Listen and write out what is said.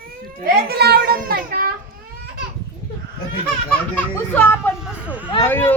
ए, तिला आवडत नाही का? पुसू आपण, पुसू. अयो.